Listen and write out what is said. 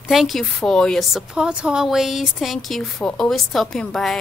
Thank you for your support always. Thank you for always stopping by.